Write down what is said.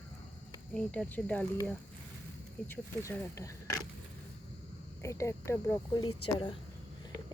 এইটা হচ্ছে ডালিয়া, এই ছোট্ট চারাটা। এটা একটা ব্রকলির চারা।